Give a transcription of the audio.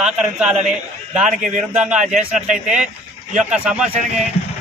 సహకరించాలని, దానికి విరుద్ధంగా చేసినట్లయితే ఈ యొక్క సమస్యని.